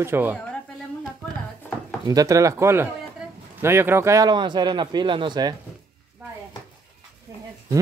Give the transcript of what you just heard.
Mucho, va. Ahora pelemos la cola, ¿verdad? ¿Dónde trae las colas? No, yo creo que ya lo van a hacer en la pila, no sé. Vaya.